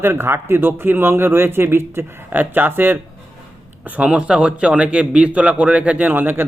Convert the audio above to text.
ঘাটতি দক্ষিণবঙ্গে রয়েছে, বীজ চাষের সমস্যা হচ্ছে, অনেকে বীজ তোলা করে রেখেছেন, অনেকে।